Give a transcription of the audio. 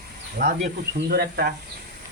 লাউ দিয়ে খুব সুন্দর একটা।